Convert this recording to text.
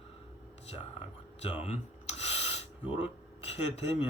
자, 고점 요렇게 되면.